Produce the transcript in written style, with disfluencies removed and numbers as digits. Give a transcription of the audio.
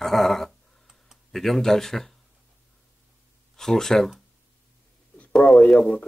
Ага. Идем дальше. Слушаем. Справа яблоко.